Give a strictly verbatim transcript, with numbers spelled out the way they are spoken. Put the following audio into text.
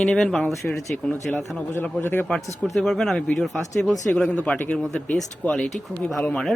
নেবেন। বাংলাদেশের যে কোনো জেলা, থানা, উপজেলা পর্যায় থেকে পারচেস করতে পারবেন। আমি ভিডিওর ফার্স্টেই বলছি, এগুলো কিন্তু বাটিকের মধ্যে বেস্ট কোয়ালিটি, খুবই ভালো মানের।